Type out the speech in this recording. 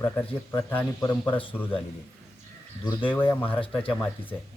प्रकारची एक प्रथा आणि परंपरा सुरू झालेली आहे. दुर्दैव या महाराष्ट्राच्या मातीचं आहे.